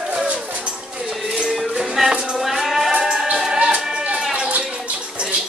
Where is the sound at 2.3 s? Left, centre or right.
Centre.